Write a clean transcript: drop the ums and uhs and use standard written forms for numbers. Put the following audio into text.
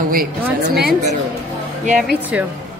Wait, You want mint? Yeah, me too.